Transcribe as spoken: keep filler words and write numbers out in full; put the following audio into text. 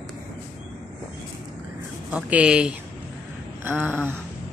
Okay. Ah.